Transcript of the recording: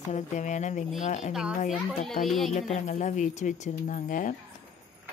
மசாலா தேவையான வெங்காயம், தக்காளி, உருளைக்கிழங்கெல்லாம் வேச்சு வச்சுருந்தாங்க.